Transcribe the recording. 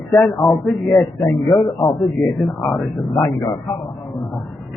Sen altı cihetten gör, altı cihetin haricından gör.